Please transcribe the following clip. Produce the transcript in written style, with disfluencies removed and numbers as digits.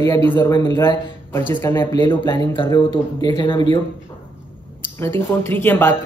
20,000 रुपये मिल रहा है, परचेज करना है ले लो, प्लानिंग कर रहे हो तो देख लेना video. Nothing phone 3 की हम बात।